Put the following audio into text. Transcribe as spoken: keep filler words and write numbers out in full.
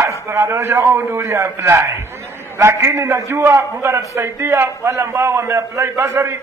Basi apply. Lakini najua Mungu atatusaidia wale ambao wameapply bursary.